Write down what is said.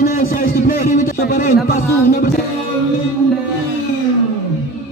9 seconds to play. Siya pa rin. Pass to number 7.